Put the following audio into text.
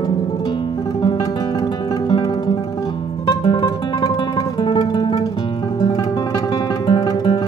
(no speech)